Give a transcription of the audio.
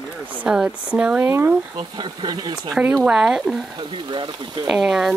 So it's snowing, it's pretty wet, and